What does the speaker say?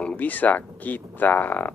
Bisa kita.